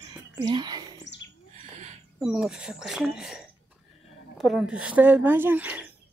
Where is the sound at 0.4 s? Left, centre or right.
Centre.